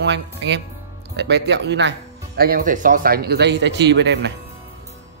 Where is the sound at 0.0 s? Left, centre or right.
Right.